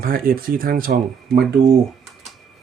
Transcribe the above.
พา FC ทางช่องมาดู